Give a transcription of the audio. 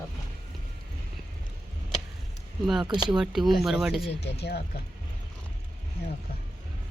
बा कशी वाटते उंबरवाडीची. ठेवा का, ठेवा का.